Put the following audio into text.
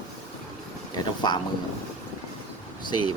ใหญ่เท่าฝ่ามือ สี่